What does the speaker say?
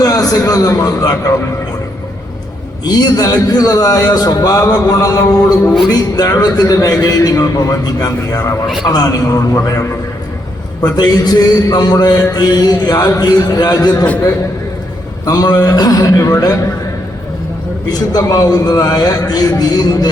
പ്രയാസങ്ങൾ നമ്മൾ എന്താക്കണം? ഈ നിലക്കുള്ളതായ സ്വഭാവ ഗുണങ്ങളോടുകൂടി ദഅവത്തിന്റെ മേഖലയിൽ നിങ്ങൾ പ്രവർത്തിക്കാൻ തയ്യാറാവണം. അതാണ് നിങ്ങളോട് പറയാനുള്ളത്. പ്രത്യേകിച്ച് നമ്മുടെ ഈ രാജ്യത്തൊക്കെ നമ്മൾ ഇവിടെ വിശുദ്ധമാവുന്നതായ ഈ ദീനിന്റെ